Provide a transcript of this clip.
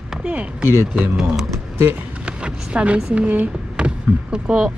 で入れてもらって、下ですね。ここ。